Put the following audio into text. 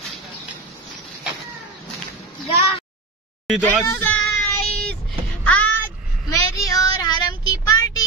तो आज गाइस, आज मेरी और हरम की पार्टी।